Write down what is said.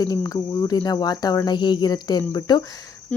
ನಿಮ್ಗೆ ಊರಿನ ವಾತಾವರಣ ಹೇಗಿರುತ್ತೆ ಅಂದ್ಬಿಟ್ಟು.